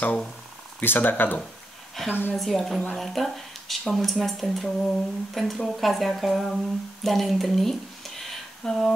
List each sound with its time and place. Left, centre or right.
0.7 s speech: left
2.0 s speech: centre